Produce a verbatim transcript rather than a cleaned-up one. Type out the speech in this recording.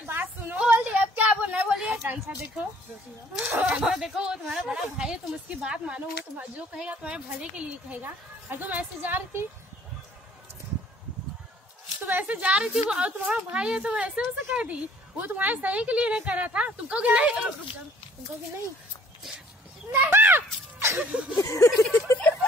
बात सुनो। बोल दिए, अब क्या बोलना है बोलिए। आकांक्षा देखो, आकांक्षा देखो, वो तुम्हारा बड़ा भाई है, तुम उसकी बात मानो। वो तुम्हारा जो कहेगा तुम्हारे भले के लिए कहेगा। और तुम ऐसे जा रही थी, तुम ऐसे जा रही थी वो और तुम्हारा भाई है, तुम ऐसे उसे कह दी, वो तुम्हारे सही के लिए नहीं कर रहा था। तुम कहोगे नहीं, तुम कहोगे नहीं। नहीं।